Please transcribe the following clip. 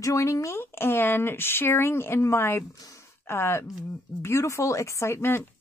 Joining me and sharing in my beautiful excitement.